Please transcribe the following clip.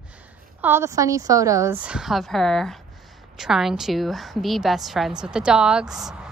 All the funny photos of her trying to be best friends with the dogs.